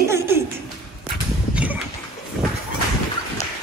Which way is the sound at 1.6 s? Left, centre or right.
Centre.